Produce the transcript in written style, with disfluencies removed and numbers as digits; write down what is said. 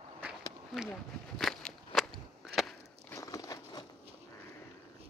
Ну да.